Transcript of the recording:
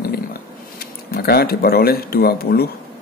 5. Maka diperoleh 20.